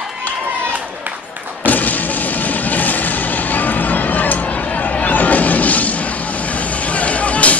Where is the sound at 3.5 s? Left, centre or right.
Left.